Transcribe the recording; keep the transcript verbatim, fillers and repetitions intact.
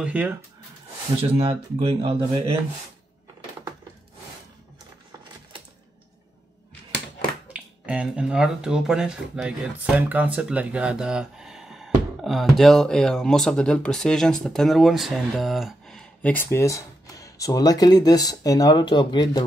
Here, which is not going all the way in. And in order to open it, like it's same concept like uh, the uh, Dell, uh, most of the Dell Precisions, the thinner ones, and the X P S. So luckily this, in order to upgrade the